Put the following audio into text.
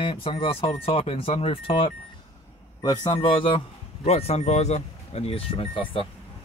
Sunglass holder type and sunroof type. Left sun visor, right sun visor, and the instrument cluster.